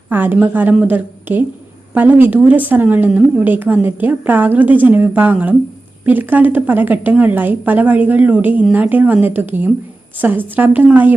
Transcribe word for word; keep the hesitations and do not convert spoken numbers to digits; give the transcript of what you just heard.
ആദിമകാലം മുതൽക്കേ പല വിദൂര സ്ഥലങ്ങളിൽ നിന്നും ഇവിടേക്ക് വന്നെത്തിയ പ്രാകൃത ജനവിഭാഗങ്ങളും പിൽക്കാലത്ത് പല ഘട്ടങ്ങളിലായി പല വഴികളിലൂടെ ഇന്നാട്ടിൽ വന്നെത്തുകയും സഹസ്രാബ്ദങ്ങളായി.